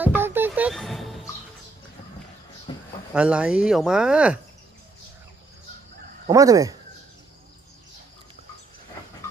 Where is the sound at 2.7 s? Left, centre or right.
Centre.